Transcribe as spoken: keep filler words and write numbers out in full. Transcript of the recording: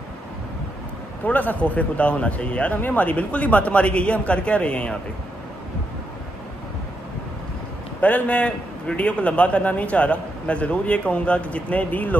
थोड़ा सा खौफ खुदा होना चाहिए यार हमें। हमारी बिल्कुल ही मत मारी गई है, हम कर क्या रहे हैं यहाँ पे। बहरहाल मैं वीडियो को लंबा करना नहीं चाह रहा। मैं ज़रूर ये कहूँगा कि जितने भी लोग।